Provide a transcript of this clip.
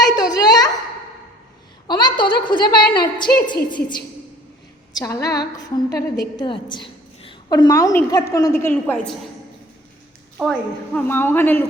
তোজো, ওমা তোজো খুঁজে পায় না। ছি ছি ছি ছি, চালাক ফোনটারে দেখতে পাচ্ছে। ওর মাও নিঘাত কোনো দিকে লুকাইছে। ওই ওর মা ওখানে।